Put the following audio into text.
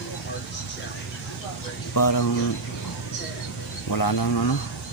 Parang wala nang ano.